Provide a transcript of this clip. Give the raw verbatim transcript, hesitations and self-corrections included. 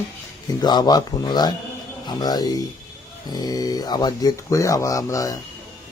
কিন্তু আবার পুনরায় আমরা এই আবার ডেট করে আবার আমরা।